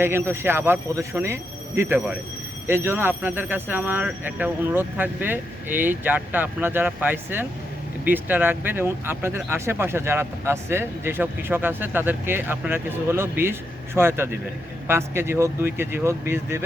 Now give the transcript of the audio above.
কিন্তু সে আবার প্রদর্শনী দিতে পারে। এর জন্য আপনাদের কাছে আমার একটা অনুরোধ থাকবে, এই জাতটা আপনারা যারা পাইছেন বীজটা রাখবেন এবং আপনাদের আশেপাশে যারা আছে, যেসব কৃষক আছে তাদেরকে আপনারা কিছু হলেও বীজ সহায়তা দিবেন। 5 কেজি হোক, 2 কেজি হোক বীজ দিবেন।